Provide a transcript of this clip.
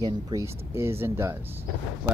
Priest is and does.